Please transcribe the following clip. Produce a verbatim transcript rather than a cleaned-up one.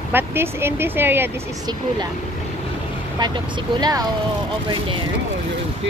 But this in this area, this is Sigula. Part of Sigula or over there? No, you see.